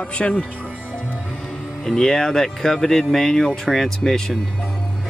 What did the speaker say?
Option. And yeah, that coveted manual transmission.